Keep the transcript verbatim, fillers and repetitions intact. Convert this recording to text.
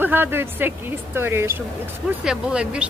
Вигадують всякі історії, щоб екскурсія була більш.